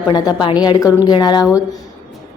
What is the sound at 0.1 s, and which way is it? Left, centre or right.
A woman's voice, centre.